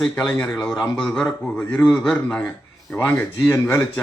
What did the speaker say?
கலைஞர்களை ஒரு 50 பேரை 20 பேர் இருந்தாங்க. வாங்க, GN.